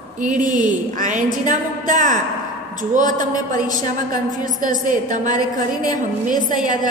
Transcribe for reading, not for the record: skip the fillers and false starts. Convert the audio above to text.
ED. ING ના મૂકતા. જુઓ, તમને પરીક્ષામાં કન્ફ્યુઝ કરશે. તમારે ખરીને હંમેશા યાદ.